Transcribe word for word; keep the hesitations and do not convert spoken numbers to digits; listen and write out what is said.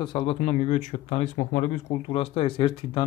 ალბათ უნდა მივეჩვიოთ დანის მოხმარების კულტურას და ეს ერთი დანა.